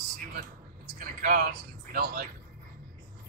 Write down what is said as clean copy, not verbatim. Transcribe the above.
See what it's going to cost, and if we don't like it.